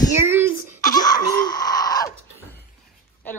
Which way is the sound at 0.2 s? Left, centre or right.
Centre.